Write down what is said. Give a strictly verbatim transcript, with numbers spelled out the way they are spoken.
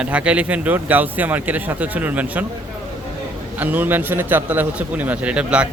Dhaka elephant road, Gausia মার্কেটের সাথে হচ্ছে নূর ম্যানশন। আর নূর ম্যানশনের চারতলা হচ্ছে পূর্ণিমা শাড়ি। এটা ব্ল্যাক।